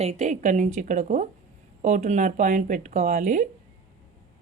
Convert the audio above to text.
అయితే ఇక్కడ నుంచి ఇక్కడకు 1.5 పాయింట్ పెట్టుకోవాలి.